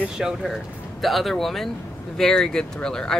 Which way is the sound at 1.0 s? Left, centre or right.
Centre.